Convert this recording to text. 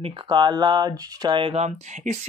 निकाला जाएगा। इस।